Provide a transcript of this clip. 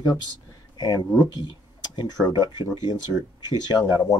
Jacobs, and rookie introduction, rookie insert, Chase Young out of